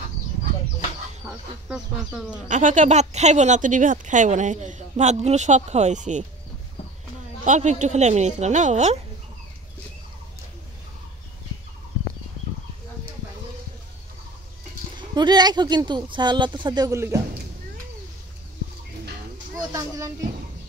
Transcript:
আফাকে ভাত খাইবো না তো, ডিবে ভাত খাইবো না, ভাতগুলো সব খাওয়াইছি, অল্প একটু খালি আমি নিয়েছিলাম না বাবা। রুটি রাখো কিন্তু লতা সাথে ওগুলো।